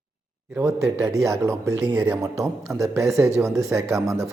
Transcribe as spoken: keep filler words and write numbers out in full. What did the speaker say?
இருபத்தெட்டு அடி அகலம் பில்டிங் ஏரியா மட்டும். அந்த பேசேஜ் வந்து சேர்க்காம அந்த.